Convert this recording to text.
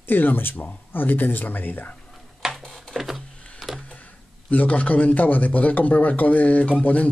Y lo mismo, aquí tenéis la medida. Lo que os comentaba de poder comprobar componentes.